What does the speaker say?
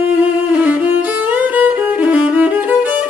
(no speech)